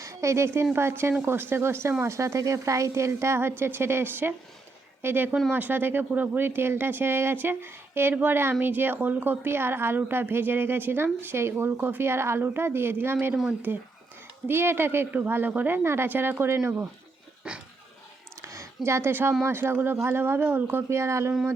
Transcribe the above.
এই দেখতেন পাচ্ছেন কষতে কষতে মশলা থেকে প্রায় তেলটা হচ্ছে ছেড়ে এসছে। এই দেখুন মশলা থেকে পুরোপুরি তেলটা ছেড়ে গেছে। এরপরে আমি যে ওলকপি আর আলুটা ভেজে রেখেছিলাম সেই ওলকপি আর আলুটা দিয়ে দিলাম এর মধ্যে। দিয়ে এটাকে একটু ভালো করে নাড়াচাড়া করে নেব, যাতে সব মশলাগুলো ভালোভাবে ওলকপি আর আলুর মধ্যে।